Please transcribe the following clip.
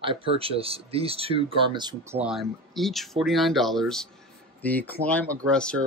I purchased these two garments from Klim, each $49. The Klim Aggressor